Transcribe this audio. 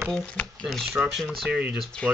Instructions here, you just plug